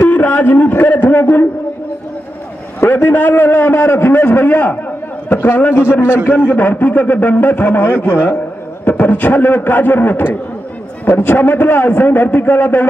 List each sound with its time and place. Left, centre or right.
0.1 s a man's voice: left
2.9 s a man's voice: left
8.8 s a man's voice: left